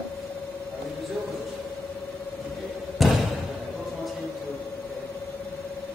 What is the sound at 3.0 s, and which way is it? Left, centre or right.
Slam, centre.